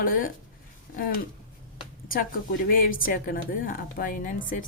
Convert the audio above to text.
നമ്മൾ ചക്കക്കുരു വേവിച്ചേക്കണത്. അപ്പം അതിനനുസരിച്ച്.